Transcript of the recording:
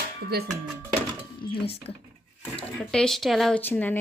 వేసుకో. టేస్ట్ ఎలా వచ్చిందని.